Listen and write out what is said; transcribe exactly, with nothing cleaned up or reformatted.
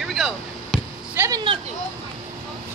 Here we go. Seven nothing.